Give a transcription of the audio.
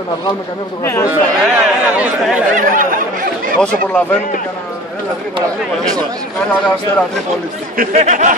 Να βγάλουμε καμία φωτογραφία όσο προλαβαίνουμε για να... Έλα γρήγορα, γρήγορα. Έλα, Αστέρα Τρίπολης.